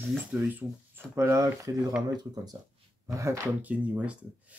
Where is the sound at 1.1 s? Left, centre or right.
Right.